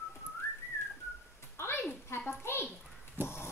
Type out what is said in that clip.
I'm Peppa Pig.